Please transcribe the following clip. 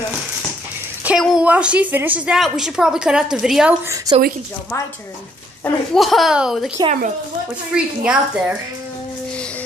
Okay, well, while she finishes that, we should probably cut out the video so we can show my turn. And whoa, the camera was freaking out there.